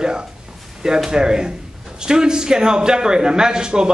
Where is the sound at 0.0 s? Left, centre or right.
Centre.